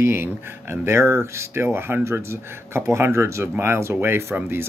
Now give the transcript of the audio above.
And they're still a couple hundreds of miles away from these